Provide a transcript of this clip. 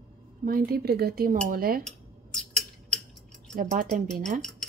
Mai întâi pregătim ouăle, le batem bine.